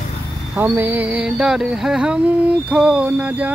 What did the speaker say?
हमें डर है हम खो न जाए।